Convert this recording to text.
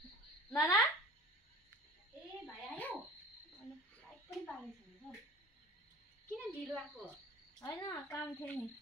नाना? ए भाइ आयो? लाइट पनि बालेको छैन। किन ढिलो आएको? होइन, काम थियो नि।